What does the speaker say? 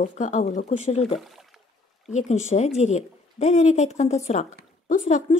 Ауылы көшірілді. Екінші дерек, дәлірек айтқанда, сұрақ. Бұл сұрақтың.